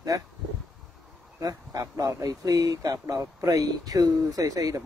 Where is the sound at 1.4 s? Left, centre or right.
Right.